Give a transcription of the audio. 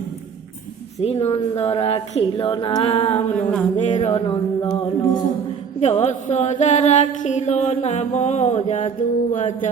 শ্রীনন্দ রাখিল নাম নন্দের নন্দন, যশোদা রাখিল নাম যাদু।